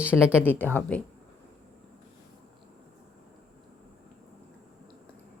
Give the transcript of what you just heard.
সেলাইটা দিতে হবে।